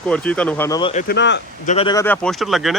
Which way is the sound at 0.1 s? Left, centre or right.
Centre.